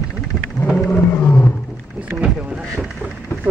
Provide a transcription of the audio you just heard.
Questo mica è una.